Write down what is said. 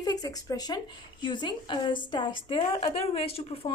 Prefix expression using stacks. There are other ways to perform.